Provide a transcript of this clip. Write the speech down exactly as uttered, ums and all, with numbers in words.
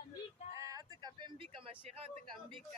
Ateka mpe mbika, ma chérie, ateka mbika.